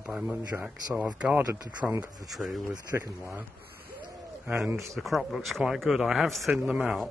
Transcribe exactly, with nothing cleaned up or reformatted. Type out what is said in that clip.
By muntjac, so I've guarded the trunk of the tree with chicken wire, and the crop looks quite good. I have thinned them out.